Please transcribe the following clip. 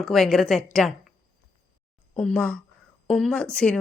ഭയങ്കര തെറ്റാണ്. ഉമ്മ, ഉമ്മ.